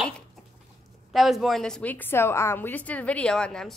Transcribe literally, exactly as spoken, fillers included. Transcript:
That was born this week, so um, we just did a video on them.